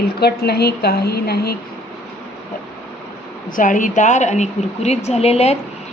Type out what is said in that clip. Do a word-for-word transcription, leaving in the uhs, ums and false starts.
तेलकट नाही, काही नाही, जाळीदार आणि कुरकुरीत झालेले आहेत.